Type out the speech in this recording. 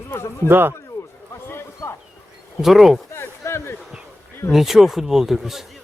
Да. Здоров. Нічого, футбол дивлюсь.